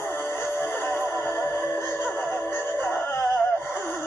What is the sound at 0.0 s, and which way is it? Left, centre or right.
Music, left.